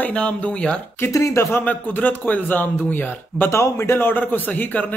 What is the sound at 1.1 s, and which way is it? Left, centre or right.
Speech, left.